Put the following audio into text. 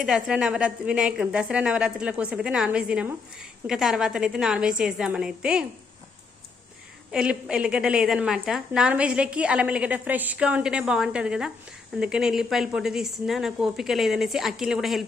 దసరా నవరాత్రి వినాయక దసరా నవరాత్రుల కోసం అయితే నాన్ వెజ్ తినము. ఇంకా తర్వాతనైతే నాన్ వెజ్ చేద్దామని అయితే ఎల్లిగడ్డ లేదనమాట. నాన్ వెజ్లకి అల్లం ఎల్లిగడ్డ ఫ్రెష్గా ఉంటేనే బాగుంటుంది కదా, అందుకని ఎల్లిపాయలు పొట్టు తీస్తున్నా. నాకు ఓపిక లేదనేసి అఖిల్ని కూడా హెల్ప్.